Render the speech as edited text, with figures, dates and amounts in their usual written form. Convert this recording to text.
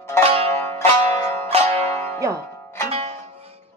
要。